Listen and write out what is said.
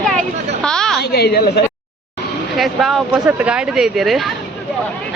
ಹಾ ಗೈಸ್, ಬಾವ ಹೊಸತ್ ಗಾಡಿ ಇದ್ದೀರಿ.